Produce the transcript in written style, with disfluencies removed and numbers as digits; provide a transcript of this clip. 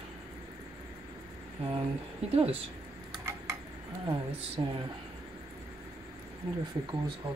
And he does. Alright, let's see. I wonder if it goes all